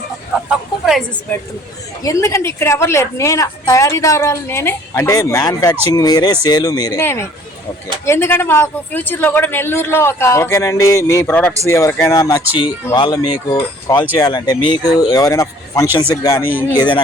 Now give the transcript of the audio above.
తక్కువ ప్రైజెస్ పెడుతున్నాం. ఎందుకంటే ఇక్కడ ఎవరు లేరు, నేను తయారీదారులు నేనే. అంటే మ్యానుఫ్యాక్చరింగ్ మీరే, సేలు మీరే. మేమే. ఎందుకంటే మాకు ఫ్యూచర్ లో కూడా నెల్లూరులో ఒక ఓకేనండి, మీ ప్రోడక్ట్స్ ఎవరికైనా నచ్చి వాళ్ళు మీకు కాల్ చేయాలంటే, మీకు ఎవరైనా ఫంక్షన్స్కి కానీ ఇంకేదైనా.